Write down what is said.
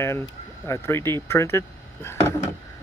And I 3D printed.